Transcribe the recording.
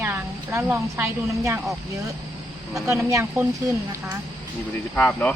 ยางแล้วลองใช้ดูน้ำยางออกเยอะ แล้วก็น้ำยางข้นขึ้นนะคะ มีประสิทธิภาพเนาะ